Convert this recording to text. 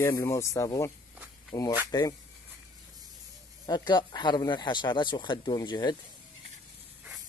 بالماء والصابون والمعقم. هكا حاربنا الحشرات وخدوهم جهد.